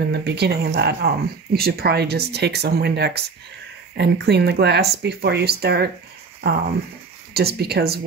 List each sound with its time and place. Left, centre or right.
0.1 s speech: right
7.3 s speech: right